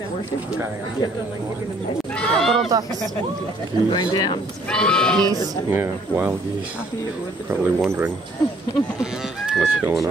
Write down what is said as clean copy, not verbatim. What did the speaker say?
Little ducks. Geese. Going down. Geese. Yeah, wild geese. Probably wondering what's going on.